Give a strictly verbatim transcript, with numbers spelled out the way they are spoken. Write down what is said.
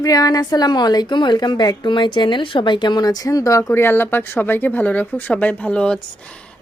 Everyone, আসসালামু আলাইকুম, welcome back to my channel. সবাই কেমন আছেন? দোয়া করি আল্লাহ পাক সবাইকে ভালো রাখুক, সবাই ভালো।